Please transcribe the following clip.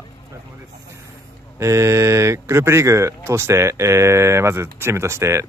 グループリーグ通して、まずチームとして。